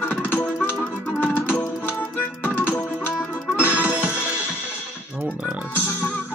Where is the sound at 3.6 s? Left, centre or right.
Left.